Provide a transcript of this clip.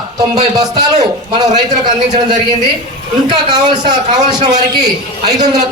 90 బస్తాలు మనం రైతులకు అందించడం జరిగింది. ఇంకా కావాల్సిన వారికి 500.